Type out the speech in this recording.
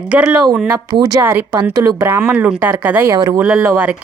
దగ్గరలో ఉన్న పూజారి పంతులు బ్రాహ్మణులు ఉంటారు కదా ఎవరి ఊళ్ళల్లో వారికి.